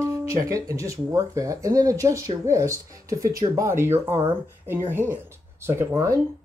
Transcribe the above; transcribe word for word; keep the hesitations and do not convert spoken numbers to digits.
Check it and just work that, and then adjust your wrist to fit your body, your arm, and your hand. Second line.